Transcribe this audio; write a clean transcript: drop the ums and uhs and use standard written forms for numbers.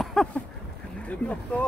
재미없어.